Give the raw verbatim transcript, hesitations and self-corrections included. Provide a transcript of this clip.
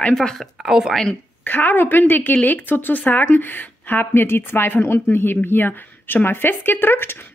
Einfach auf ein Karo-Bünde gelegt sozusagen, habe mir die zwei von unten eben hier schon mal festgedrückt.